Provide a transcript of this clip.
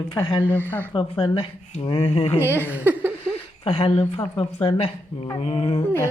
Pheej hais lus phaj puas puas na. Pheej hais lus phaj puas puas na.